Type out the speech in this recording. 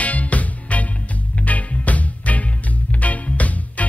(no speech)